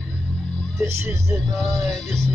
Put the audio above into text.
This is the night, this